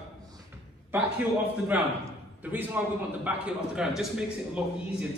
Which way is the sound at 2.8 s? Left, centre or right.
Centre.